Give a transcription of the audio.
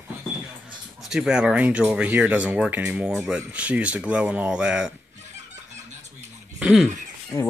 It's too bad our angel over here doesn't work anymore, but she used to glow and all that. Anyway.